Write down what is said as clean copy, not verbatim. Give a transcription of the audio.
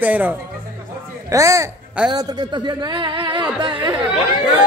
Pero, hay otro que está haciendo.